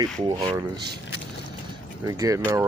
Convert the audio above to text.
Pool harness and getting our